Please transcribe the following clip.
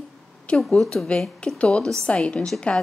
que o Guto vê que todos saíram de casa.